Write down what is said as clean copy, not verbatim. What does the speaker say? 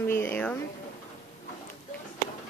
Video.